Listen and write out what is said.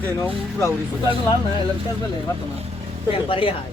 লাল না এলাম শেষ বেলে পারতো না। টেম্পারে।